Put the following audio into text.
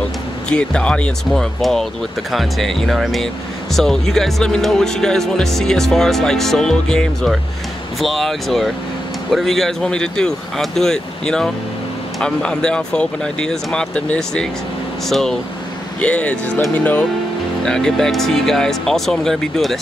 Get the audience more involved with the content, you know what I mean? So you guys let me know what you guys want to see as far as like solo games or vlogs or whatever you guys want me to do. I'll do it, you know? I'm down for open ideas. I'm optimistic. So yeah, just let me know and I'll get back to you guys. Also, I'm gonna be doing a